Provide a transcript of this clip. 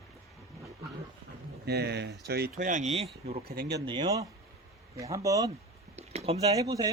예, 저희 토양이 이렇게 생겼네요. 예, 한번 검사해 보세요.